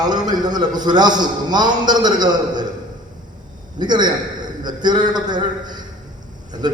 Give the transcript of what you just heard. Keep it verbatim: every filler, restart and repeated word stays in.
ആളുകളില്ലെന്നല്ല. ഇപ്പൊ സുരാസ് ഒന്നാം തരം തിരക്കഥാകൃത്തായിരുന്നു. എനിക്കറിയാം, വ്യക്തിപരമായിട്ട് അദ്ദേഹം എന്റെ.